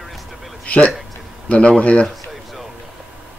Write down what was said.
Shit. They know we're here.